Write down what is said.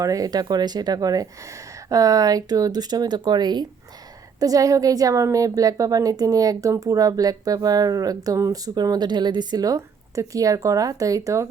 এটা করে সেটা করে, একটু দুষ্টামি তো করেই। তো যাই হোক, এই যে আমার মেয়ে ব্ল্যাক পেপার নিতে নিয়ে একদম পুরো ব্ল্যাক পেপার একদম স্যুপের মধ্যে ঢেলে দিছিল। তো কি আর করা, তো এই তো।